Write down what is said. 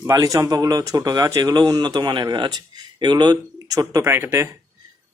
বালিচম্পাগুলো ছোট গাছ, এগুলো উন্নত মানের গাছ, এগুলো ছোট্ট প্যাকেটে।